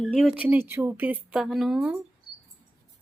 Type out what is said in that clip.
మళ్ళీ వచ్చినాయి, చూపిస్తాను.